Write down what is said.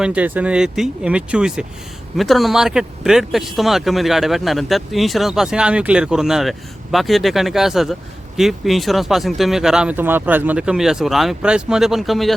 45 आणि ती MH 24 आहे. मित्रांनो, मार्केट रेटपेक्षा तुम्हाला कमीत गाड्या भेटणार आणि त्यात इन्शुरन्स पासिंग आम्ही क्लिअर करून देणार आहे. बाकीच्या ठिकाणी काय असायचं की इन्शुरन्स पासिंग तुम्ही करा, आम्ही तुम्हाला प्राईसमध्ये कमी जास्त करू. आम्ही प्राईसमध्ये पण कमी जास्त.